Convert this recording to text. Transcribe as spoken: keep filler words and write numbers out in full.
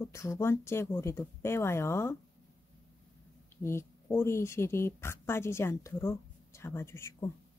두 번째 고리도 빼와요. 이 꼬리실이 팍 빠지지 않도록 잡아주시고.